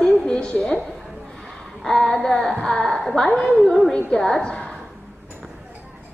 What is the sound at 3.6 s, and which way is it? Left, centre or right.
Speech, centre.